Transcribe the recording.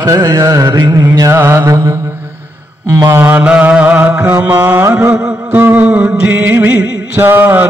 ഭാഷയറിഞ്ഞാലും മാലാഖമാരൊത്തു ജീവിച്ചാലും.